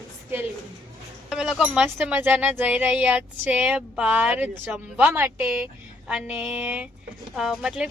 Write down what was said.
અમે લોકો મસ્ત મજાના જઈ રહ્યા છે બહાર જમવા માટે અને મતલબ.